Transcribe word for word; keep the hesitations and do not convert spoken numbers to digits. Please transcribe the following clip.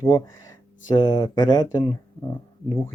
Це перетин двох.